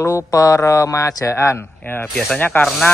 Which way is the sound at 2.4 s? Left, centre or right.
Left.